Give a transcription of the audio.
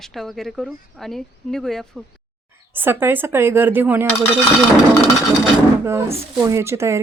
नाश्ता वगैरे करू आणि निघूया. सकाळी सकाळी गर्दी होण्या अगोदरच घेऊन यावं म्हटलं, म्हणून मग पोह्याची तयारी.